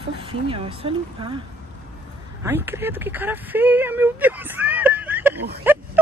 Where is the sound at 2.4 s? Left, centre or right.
Centre.